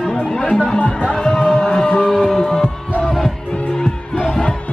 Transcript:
Asik.